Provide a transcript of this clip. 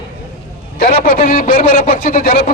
ಜನಪ್ರತಿನಿಧಿ, ಬೇರೆ ಬೇರೆ ಪಕ್ಷದ.